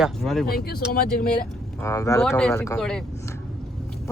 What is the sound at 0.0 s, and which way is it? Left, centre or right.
Speech, centre.